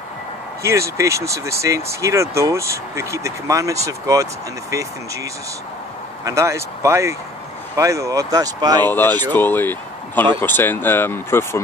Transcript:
Here is the patience of the saints. Here are those who keep the commandments of God and the faith in Jesus. And that is by the Lord. That's by Well, that is totally 100% proof for